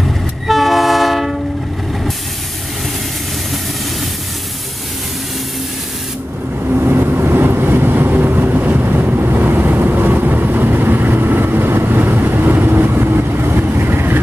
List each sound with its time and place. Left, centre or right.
0.5 s train: centre
6.7 s vehicle: right